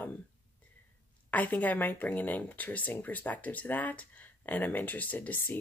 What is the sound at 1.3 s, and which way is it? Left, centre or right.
Speech, left.